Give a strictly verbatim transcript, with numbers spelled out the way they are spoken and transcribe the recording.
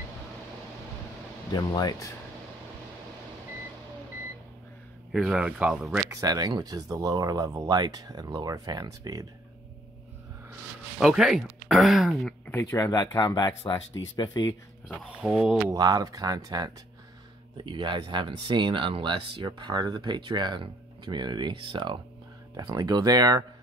Dim light. Here's what I would call the Rick setting, which is the lower level light and lower fan speed. Okay, patreon dot com backslash dspiffy. There's a whole lot of content that you guys haven't seen unless you're part of the Patreon community. So definitely go there.